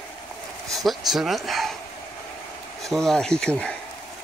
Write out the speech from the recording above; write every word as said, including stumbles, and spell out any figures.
Slits in it so that he can.